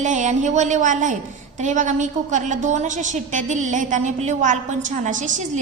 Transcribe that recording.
आहे आणि हे वले वाल आहेत. तर हे बघा, मी कुकरला दोन अशा शिट्ट्या दिलेल्या आहेत आणि आपले वाल पण छान असे शिजले.